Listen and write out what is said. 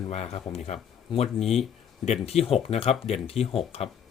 วาครับผมนี่ครับงวดนี้เด่นที่ 6 นะครับ เด่นที่ 6 ครับ